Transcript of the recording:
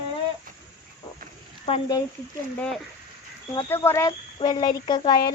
പന്തലിച്ചിട്ടുണ്ട്. ഇങ്ങനത്തെ കുറേ വെള്ളരിക്കക്കായ.